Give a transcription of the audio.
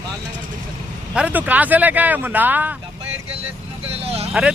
अरे तू कहाँ से लेके आया मुन्ना? अरे।